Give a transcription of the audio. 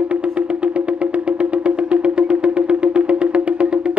(no speech)